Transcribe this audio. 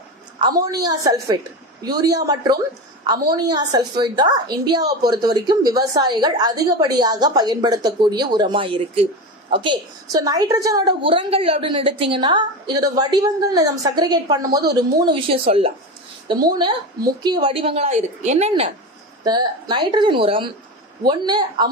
Ammonia sulphate. Urea மற்றும் ammonia sulphate தான் இந்தியாவை பொறுத்த வரைக்கும் விவசாயிகள் அதிகப்படியாக பயன்படுத்தக்கூடிய உரமா இருக்கு. ஓகே, சோ நைட்ரஜனோட உரங்கள் அப்படின்னு எடுத்தீங்கன்னா இதோட வடிவங்கள் நம்ம செக்ரிகேட் பண்ணும்போது ஒரு மூணு விஷயம் சொல்லலாம். இந்த மூணு முக்கிய வடிவங்களா இருக்கு. என்னென்ன? இந்த நைட்ரஜன் உரம் ஒன்னு.